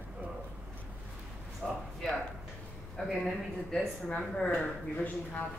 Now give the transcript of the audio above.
صح؟ Yeah. Okay, and then we did this. Remember, we originally had.